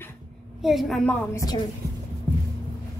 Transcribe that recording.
Here's my mom's turn.